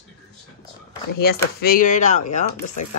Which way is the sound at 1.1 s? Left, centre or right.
Left.